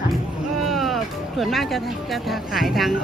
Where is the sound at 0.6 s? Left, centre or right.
Centre.